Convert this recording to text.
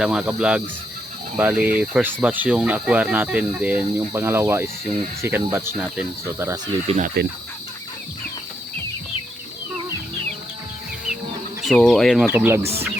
Mga ka-vlogs. Bali, first batch yung na-acquire natin, then yung pangalawa is yung second batch natin. So tara, silipin natin. So ayan mga ka-vlogs.